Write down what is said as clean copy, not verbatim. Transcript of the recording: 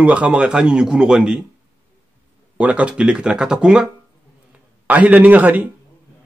Ga xa maxa xa ɲiɲi ku noxondi, o na katu kille kitana kata kunŋa. A hillandi ŋa xadi,